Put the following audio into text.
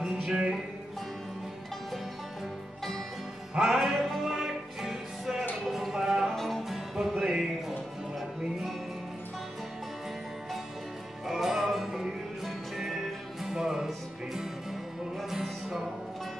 In jail. I'd like to settle down, but they won't let me. A fugitive must be humble and strong.